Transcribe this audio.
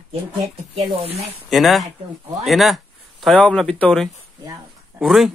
Kim ketib kelolmay. Ena, ena, tayoq bilan bitta uring. Uring.